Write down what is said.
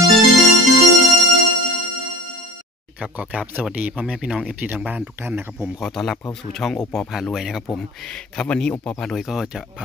ครับ ขอกราบสวัสดีพ่อแม่พี่น้อง FC ทางบ้านทุกท่านนะครับผม ขอต้อนรับเข้าสู่ช่องโอปอพารวยนะครับผม ครับ วันนี้โอปอพารวยก็จะพา